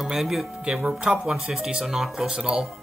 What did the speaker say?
Maybe, okay, we're top 150, so not close at all.